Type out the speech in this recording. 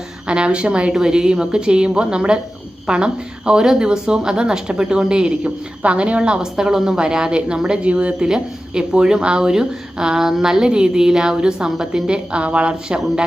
അനാവശ്യമായിട്ട് വരികയും ഒക്കെ ചെയ്യുമ്പോൾ നമ്മുടെ പണം ഓരോ ദിവസവും അത് നഷ്ടപ്പെട്ടുകൊണ്ടേയിരിക്കും. അപ്പം അങ്ങനെയുള്ള അവസ്ഥകളൊന്നും വരാതെ നമ്മുടെ ജീവിതത്തിൽ എപ്പോഴും ആ ഒരു നല്ല രീതിയിൽ ആ ഒരു സമ്പത്തിന്റെ വളർച്ച.